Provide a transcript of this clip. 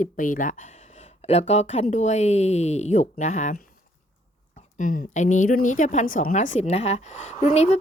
ปีละ แล้วก็ขั้นด้วย หยกนะคะ อันนี้รุ่นนี้จะ1,250นะคะ รุ่นนี้